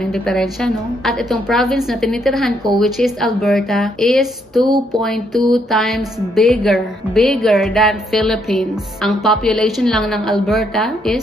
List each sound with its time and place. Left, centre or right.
0.0 s speech: centre